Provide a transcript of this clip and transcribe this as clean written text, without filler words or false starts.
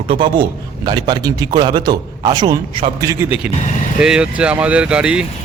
টোটো পাবো, গাড়ি পার্কিং ঠিক করে হবে তো? আসুন সব কিছু কি দেখে নিই। এই হচ্ছে আমাদের গাড়ি।